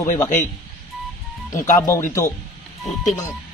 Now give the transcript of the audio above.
Bay ba kay kung kabaw dito. Puti mang.